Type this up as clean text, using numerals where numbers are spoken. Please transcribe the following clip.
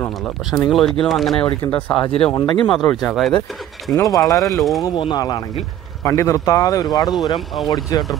എന്നുള്ളത്. പക്ഷേ നിങ്ങൾ ഒരിക്കലും അങ്ങനെ ഓടിക്കേണ്ട സാഹചര്യം ഉണ്ടെങ്കിൽ മാത്രം ഓടിച്ചാൽ, അതായത് നിങ്ങൾ വളരെ ലോങ് പോകുന്ന ആളാണെങ്കിൽ വണ്ടി നിർത്താതെ ഒരുപാട് ദൂരം ഓടിച്ച് ട്രിപ്പ്.